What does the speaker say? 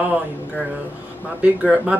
Volume, girl. My big girl, my